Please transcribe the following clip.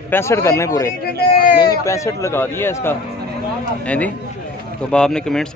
65 कर लें पूरे। नहीं जी, 65 लगा दिया इसका है जी। तो अब आपने कमेंट्स।